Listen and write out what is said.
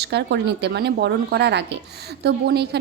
করে নিতে, মানে বরণ করার আগে। তো বোন এখানে।